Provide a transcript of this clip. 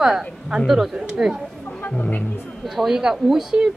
안 떨어져요. 네. 저희가 50.